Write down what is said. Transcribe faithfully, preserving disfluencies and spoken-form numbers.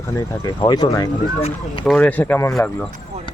এখানেই থাকে, হয়তো না এখানে। তোর এসে কেমন লাগলো?